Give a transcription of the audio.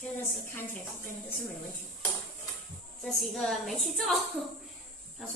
这个是看起来是真的是没问题。这是一个煤气灶。他说。